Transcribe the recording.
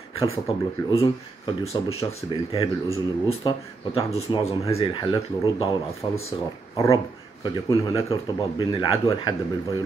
خلف طبلة الأذن. قد يصاب الشخص بالتهاب الأذن الوسطى، وتحدث معظم هذه الحالات للرضع والأطفال الصغار. الربو، قد يكون هناك ارتباط بين العدوى الحادة بالفيروس.